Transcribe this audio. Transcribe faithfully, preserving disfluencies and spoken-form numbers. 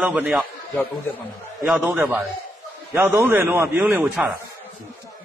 လုံးဘယ်နှယောက် ရောက်သုံးဆယ်ပါ အယောက်သုံးဆယ်ပါတယ်။ယောက်သုံးဆယ်လုံးကပြင်ဦးလွင်ကိုချတာ။